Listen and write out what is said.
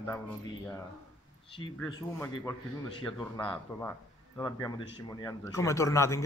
Andavano via. Si presume che qualcuno sia tornato, ma non abbiamo testimonianza. Come tornato? In